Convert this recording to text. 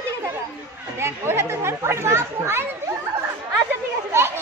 আচ্ছা ঠিক আছে।